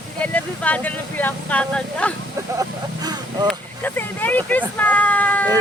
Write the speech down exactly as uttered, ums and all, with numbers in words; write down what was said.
Hindi alam ni Father na pila akong kakanta. Kasi Merry Christmas!